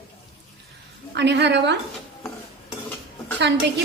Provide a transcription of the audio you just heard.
आणि हा रवा छानपैकी.